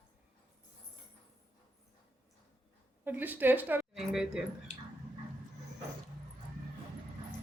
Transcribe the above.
At least taste ಹೆಂಗೈತೆ ಅಂತ.